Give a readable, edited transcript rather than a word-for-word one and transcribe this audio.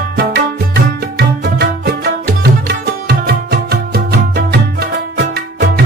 (no speech)